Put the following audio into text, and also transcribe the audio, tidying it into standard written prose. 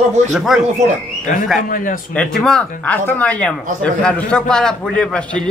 Λοιπόν, Κάνε τα μαλλιά σου λίγο. Έτοιμα, ας τα μαλλιά μου. Ευχαριστώ πάρα πολύ, Βασίλη.